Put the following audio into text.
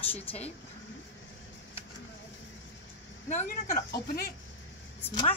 Washi tape. No, you're not going to open it. It's my